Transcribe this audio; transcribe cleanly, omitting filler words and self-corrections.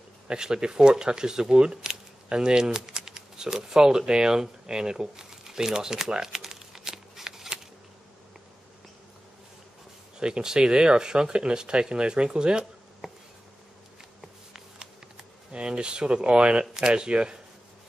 Actually before it touches the wood, and then sort of fold it down and it'll be nice and flat. So you can see there I've shrunk it and it's taken those wrinkles out. And just sort of iron it as you